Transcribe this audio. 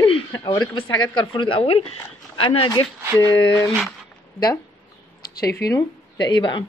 اوريكم بس حاجات كارفور الأول. أنا جبت ده، شايفينه ده إيه بقى؟